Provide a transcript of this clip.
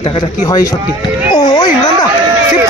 দেখা যাক কি হয় এই শটটি। ও ইমরান দা সেভ।